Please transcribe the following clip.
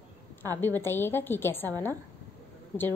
आप भी बताइएगा कि कैसा बना। ज़रूर।